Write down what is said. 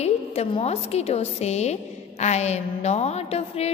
The mosquito say, "I am not afraid."